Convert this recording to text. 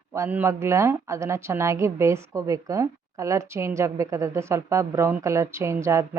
ಒಂದು ಮಗ್ಲ ಅದನ್ನು ಚೆನ್ನಾಗಿ ಬೇಯಿಸ್ಕೋಬೇಕು. ಕಲರ್ ಚೇಂಜ್ ಆಗ್ಬೇಕು ಅದ್ರದ್ದು, ಸ್ವಲ್ಪ brown colour change ಆದ್ಮೇಲೆ.